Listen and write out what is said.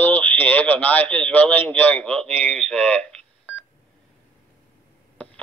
Shave, I might as well enjoy it, what do you say?